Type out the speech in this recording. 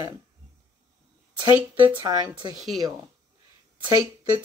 Take the time to heal. Take the